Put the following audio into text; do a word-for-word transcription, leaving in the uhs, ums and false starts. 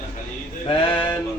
Fan.